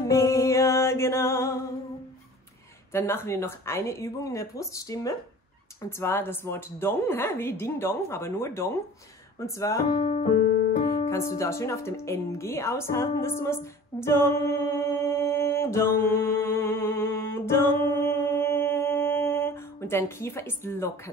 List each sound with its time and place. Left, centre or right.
0.0 s music: centre
2.9 s a woman's voice: centre
9.9 s keyboard: left
11.1 s music: centre